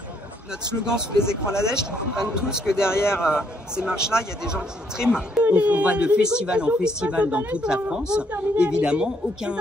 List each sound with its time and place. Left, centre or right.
0.8 s a man's voice: centre
2.9 s a man's voice: left
3.2 s a man's voice: centre
5.4 s a man's voice: right